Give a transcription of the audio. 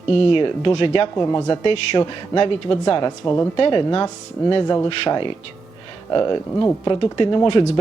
І дуже дякуємо за те, що навіть от зараз волонтери нас не залишають. Ну, продукти не можуть.